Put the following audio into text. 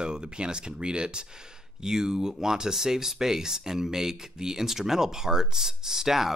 So the pianist can read it. You want to save space and make the instrumental parts stab.